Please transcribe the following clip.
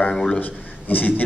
Ángulos, insistir.